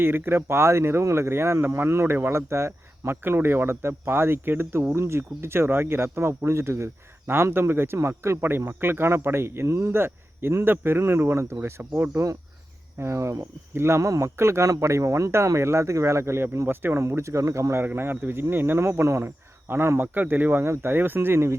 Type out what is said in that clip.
இருக்கிற பாதி நிறுவனங்கள் இருக்கிற, ஏன்னா இந்த மண்ணுடைய வளத்தை, மக்களுடைய வளத்தை பாதி கெடுத்து உறிஞ்சி குட்டிச்சவராக்கி ரத்தமாக புழிஞ்சிட்டு இருக்குது. நாம் தமிழர் கட்சி மக்கள் படை, மக்களுக்கான படை. எந்த எந்த பெருநிறுவனத்தினுடைய சப்போர்ட்டும் இல்லாமல் மக்களுக்கான படை. இவன் வந்துட்டா நம்ம எல்லாத்துக்கும் வேலை கழி அப்படின்னு ஃபஸ்ட்டு இவனை முடிச்சுக்கணும்னு கமலாக இருக்கிறாங்க. அடுத்து விஜய் இன்னும் என்னென்னமோ பண்ணுவானுங்க. ஆனால் மக்கள் தெளிவாங்க. தயவு செஞ்சு இனி.